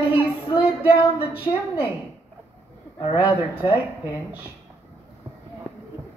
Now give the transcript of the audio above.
He slid down the chimney. A rather tight pinch.